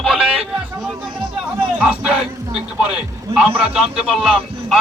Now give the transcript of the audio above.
বলি আস্তে একটু পরে আমরা জানতে পারলাম।